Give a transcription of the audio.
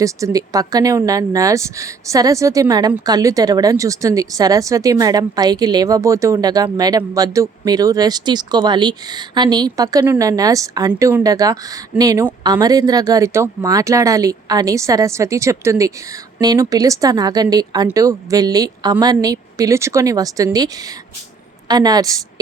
తెరుస్తుంది. పక్కనే ఉన్న నర్స్ సరస్వతి మేడం కళ్ళు తెరవడం చూస్తుంది. సరస్వతి మేడం పైకి లేవబోతూ ఉండగా, మేడం వద్దు, మీరు రెస్ట్ తీసుకోవాలి అని పక్కనున్న నర్స్ అంటూ ఉండగా, నేను అమరేంద్ర గారితో మాట్లాడాలి అని సరస్వతి చెప్తుంది. నేను పిలుస్తాను ఆగండి అంటూ వెళ్ళి అమర్ని పిలుచుకొని వస్తుంది ఆ నర్స్.